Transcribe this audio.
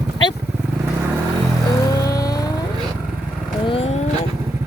อึ๊บ เออ เออ